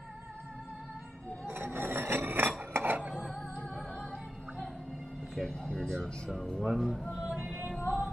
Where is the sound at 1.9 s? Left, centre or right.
Right.